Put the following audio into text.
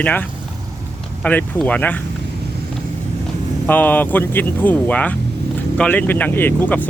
นะ อะไรผัวนะ คนกินผัว ก็เล่นเป็นนางเอกคู่กับ